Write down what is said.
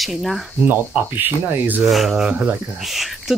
Piscina. Not a piscina is like a... To